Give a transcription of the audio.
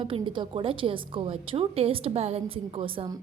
పిండితో కూడా చేసుకోవచ్చు. టేస్ట్ బ్యాలెన్సింగ్ కోసం.